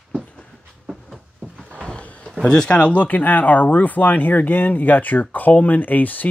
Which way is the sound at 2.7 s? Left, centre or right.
Left.